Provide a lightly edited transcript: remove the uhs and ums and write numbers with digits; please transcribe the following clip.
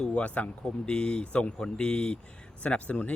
ตัวสังคมดี ส่งผลดี สนับสนุนให้